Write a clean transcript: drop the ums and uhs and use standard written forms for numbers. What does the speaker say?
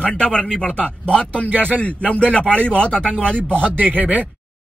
घंटा फर्क नहीं पड़ता। बहुत तुम जैसे लौंडे लपाड़ी, बहुत आतंकवादी बहुत देखे बे।